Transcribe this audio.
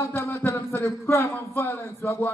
Long time I tell them say the crime and violence we are going.